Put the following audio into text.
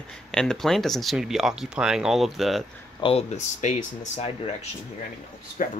And the plant doesn't seem to be occupying all of the space in the side direction here. I mean, I'll just grab a